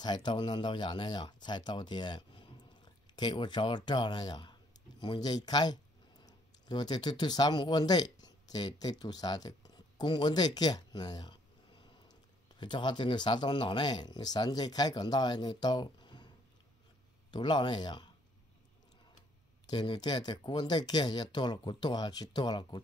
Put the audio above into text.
菜刀弄到呀那样，菜刀的给我找找那样，没离开，我这都啥么问题，这都啥的，公问题给那样，这话就你啥到哪呢？你三节开个到你到都老那样，这你这问题给也多了，古多还是多了古。